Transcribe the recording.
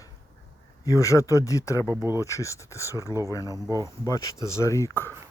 І вже тоді треба було чистити свердловину, бо, бачите, за рік.